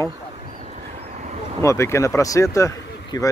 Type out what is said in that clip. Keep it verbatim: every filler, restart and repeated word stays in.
Uma pequena praceta que vai